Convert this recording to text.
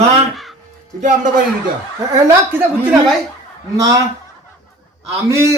না, এটা আমরা বাড়ি এটা। না, কিতা বুঝছি না ভাই। না, আমি।